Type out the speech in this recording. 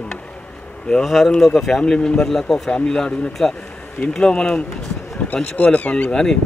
వ్యవహారంలో ఒక family member లాగా, ఒక ఫ్యామిలీలో అడిగినట్ల ఇంట్లో మనం పంచుకోవాలి పనులు. కానీ.